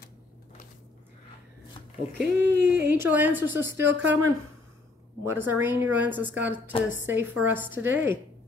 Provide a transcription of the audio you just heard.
Okay, angel answers are still coming. What has our angel answers got to say for us today?